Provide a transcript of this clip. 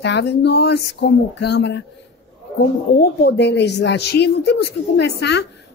Nós, como Câmara, como o Poder Legislativo, temos que começar.